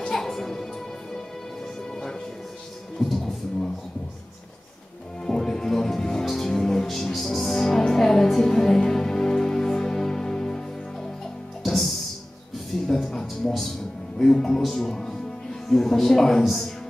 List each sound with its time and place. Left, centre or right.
0.1 s music: centre
1.9 s music: centre
3.0 s music: centre
5.2 s music: centre
11.6 s music: centre
12.8 s a sound: centre
14.1 s music: centre
15.7 s a man's voice: centre